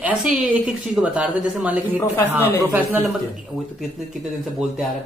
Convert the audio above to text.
ऐसे ही एक एक चीज को बता रहे थे, जैसे मान लीजिए प्रोफेशनल, मतलब वो तो कितने कितने दिन से बोलते आ रहे हैं।